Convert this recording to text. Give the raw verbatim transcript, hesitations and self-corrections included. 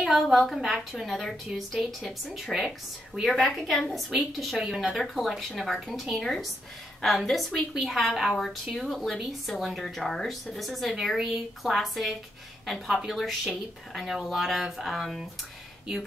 Hey y'all, welcome back to another Tuesday Tips and Tricks. We are back again this week to show you another collection of our containers. Um, this week we have our two Libbey cylinder jars. So this is a very classic and popular shape. I know a lot of um, you